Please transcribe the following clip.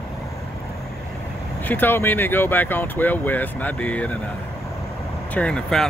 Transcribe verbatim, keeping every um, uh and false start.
She told me to go back on twelve West, and I did, and I turned and found